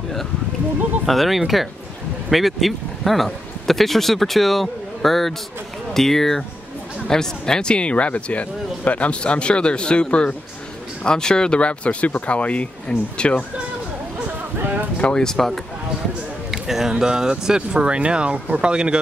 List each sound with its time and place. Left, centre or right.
1.0 s speech: centre; by 13.4 s left
15.0 s speech: centre
16.4 s a sound: centre
16.9 s speech: centre